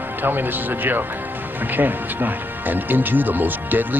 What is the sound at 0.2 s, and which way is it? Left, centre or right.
Speech, right.